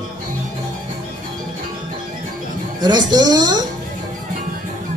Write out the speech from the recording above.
Restu.